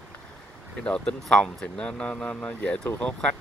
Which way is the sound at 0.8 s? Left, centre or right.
Centre.